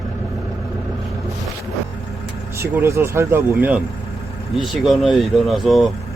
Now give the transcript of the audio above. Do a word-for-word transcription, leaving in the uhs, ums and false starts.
시골에서 살다 보면 이 시간에 일어나서.